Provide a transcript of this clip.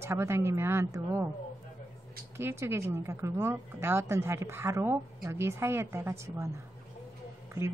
잡아당기면 또 길쭉해지니까. 그리고 나왔던 자리 바로 여기 사이에다가 집어넣어. 그리고.